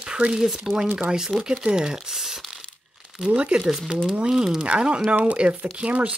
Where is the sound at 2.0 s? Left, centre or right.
Centre.